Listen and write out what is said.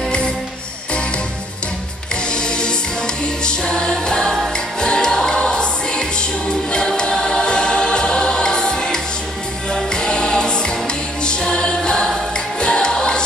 איזו מין שלווה ולא עושים שום דבר. איזו מין שלווה.